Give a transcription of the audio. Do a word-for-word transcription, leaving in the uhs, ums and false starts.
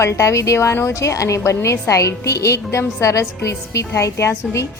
પલટાવી દેવાનો છે અને બંને સાઈડથી એકદમ સરસ ક્રિસ્પી થાય ત્યાં સુધી.